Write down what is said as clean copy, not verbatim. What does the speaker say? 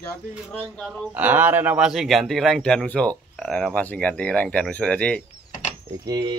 Ganti reng karo Ah, renovasi ganti reng dan usuk. Renovasi ganti reng dan usuk. Jadi iki.